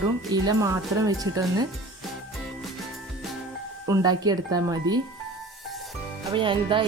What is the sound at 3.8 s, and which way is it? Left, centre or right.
Speech, centre.